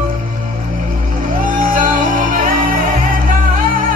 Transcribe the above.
(no speech)